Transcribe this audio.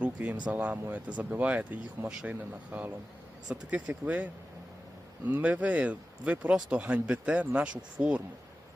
Руки їм заламуєте, забиваєте їх машини нахалом. За таких, як ви, ви просто ганьбите нашу форму.